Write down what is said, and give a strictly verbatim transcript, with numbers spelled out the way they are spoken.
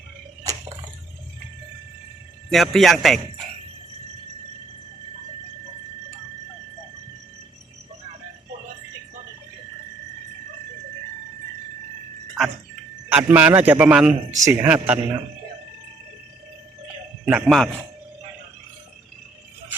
เนี่ยครับที่ยางแตก อัดอัดมาน่าจะประมาณสี่ห้าตันนะครับ หนักมาก